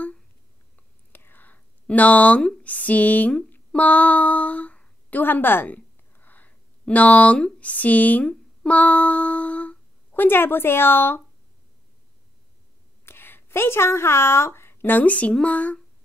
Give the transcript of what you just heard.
能行吗？ 또 한 번. 能行吗? 혼자 해보세요. 非常好，能行吗？